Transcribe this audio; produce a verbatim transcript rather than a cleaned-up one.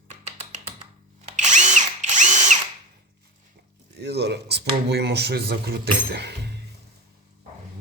І зараз спробуємо щось закрутити.